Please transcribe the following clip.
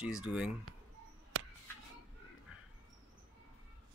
She's doing.